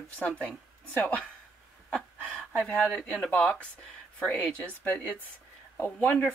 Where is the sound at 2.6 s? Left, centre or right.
Centre.